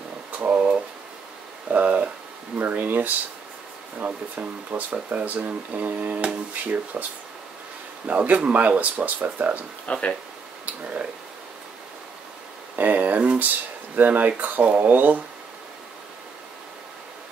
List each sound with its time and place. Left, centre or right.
0.3 s a sound: right
2.5 s speech: right
8.1 s speech: right
9.8 s speech: left
10.6 s speech: right
12.7 s a sound: right
13.9 s speech: right
14.6 s speech: centre
14.9 s speech: right